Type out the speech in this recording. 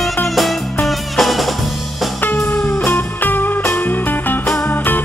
(no speech)